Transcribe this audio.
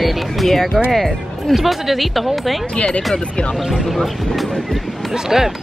Yeah, go ahead. I'm supposed to just eat the whole thing? Yeah, they peeled the skin off of it. It's good.